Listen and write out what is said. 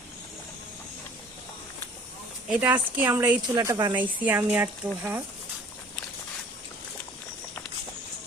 এটা আজকে আমরা এই চুলাটা বানাইছি, আমি আর তোহা।